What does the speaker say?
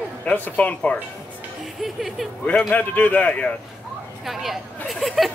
That's the fun part. We haven't had to do that yet. Not yet.